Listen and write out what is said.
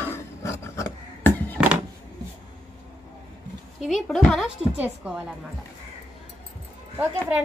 ఇవి ఇప్పుడు మనం స్టిచ్ చేసుకోవాలన్నమాట. Okay friends.